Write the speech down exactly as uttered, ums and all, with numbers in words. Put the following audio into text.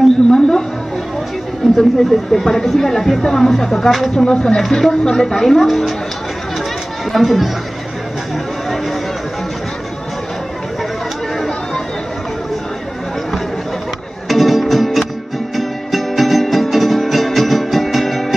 Sumando. Entonces, este, para que siga la fiesta, vamos a tocarles unos sonecitos, son de tarima. Y vamos a empezar.